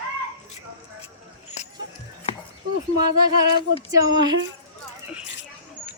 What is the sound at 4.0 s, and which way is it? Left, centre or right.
Speech, centre.